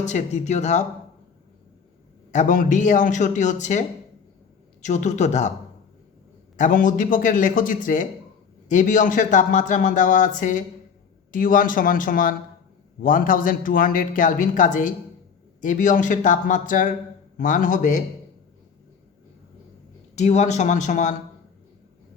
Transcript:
হচ্ছে তৃতীয় ধাপ এবং ডিএ অংশটি হচ্ছে চতুর্থ ধাপ। এবং উদ্দীপকের লেখচিত্রে এবি অংশের তাপমাত্রা মান দেওয়া আছে T1 সমান সমান 1200 ক্যালভিন। কাজেই এবি অংশের তাপমাত্রার মান হবে T1 সমান সমান।